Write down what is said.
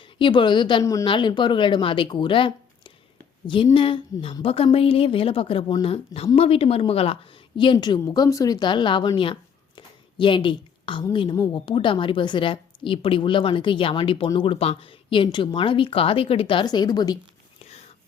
இப்பொழுது தன் முன்னால் நிற்பவர்களிடம் அதை கூற, என்ன நம்ம கம்பெனிலேயே வேலை பார்க்குற பொண்ணு நம்ம வீட்டு மருமகளா என்று முகம் சுரித்தாள் லாவண்யா. ஏண்டி அவங்க என்னமோ ஒப்புக்கிட்டா மாதிரி பேசுற, இப்படி உள்ளவனுக்கு எவன்டி பொண்ணு கொடுப்பான் என்று மனைவி காதை கடித்தார் சேதுபதி.